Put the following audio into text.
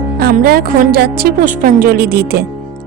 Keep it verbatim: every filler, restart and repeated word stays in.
আমরা এখন যাচ্ছি পুষ্পাঞ্জলি দিতে।